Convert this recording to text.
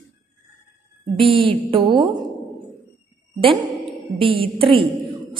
B2, then B3.